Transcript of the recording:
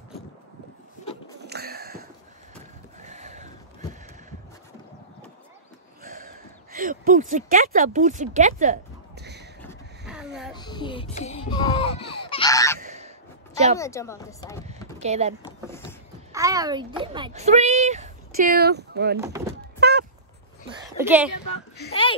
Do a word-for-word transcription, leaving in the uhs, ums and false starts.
Boots together, boots together. I love you too. Jump. I'm gonna jump off this side. Okay then. I already did my jump. Three, two, one. Pop. Okay. Hey.